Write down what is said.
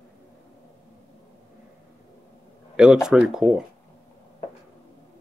It looks pretty cool.